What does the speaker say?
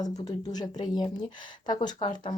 Будуть дуже приємні. Також карта.